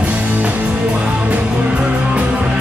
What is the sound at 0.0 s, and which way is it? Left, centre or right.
Music, right.